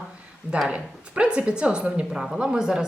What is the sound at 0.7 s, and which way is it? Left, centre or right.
A woman's voice, centre.